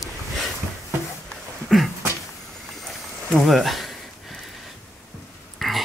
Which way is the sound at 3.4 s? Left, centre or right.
Centre.